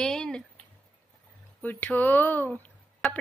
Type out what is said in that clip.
ઉઠો.